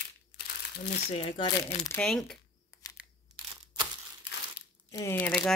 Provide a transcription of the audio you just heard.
Let me see. I got it in pink. And I got